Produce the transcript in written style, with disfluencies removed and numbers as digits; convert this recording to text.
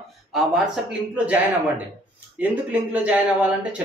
ఆ WhatsApp లింక్లో join అవ్వండి. ఎందుకు లింక్లో జాయిన్ అవ్వాలంటే